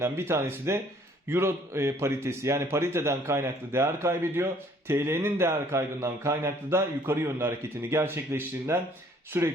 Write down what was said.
Bir tanesi de Euro paritesi, yani pariteden kaynaklı değer kaybediyor. TL'nin değer kaybından kaynaklı da yukarı yönlü hareketini gerçekleştiğinden sürekli.